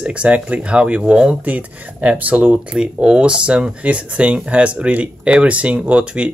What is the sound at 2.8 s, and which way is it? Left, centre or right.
Speech, right.